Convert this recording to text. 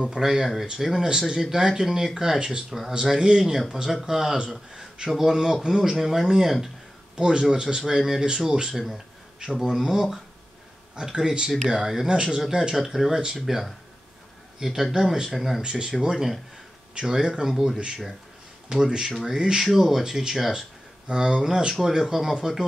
Проявится. Именно созидательные качества, озарение по заказу, чтобы он мог в нужный момент пользоваться своими ресурсами, чтобы он мог открыть себя. И наша задача — открывать себя. И тогда мы становимся сегодня человеком будущего. И еще вот сейчас у нас в школе Homo Futurus.